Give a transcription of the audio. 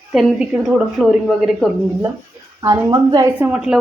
त्यांनी तिकडे थोडं फ्लोरिंग वगैरे करून दिलं आणि मग जायचं म्हटलं.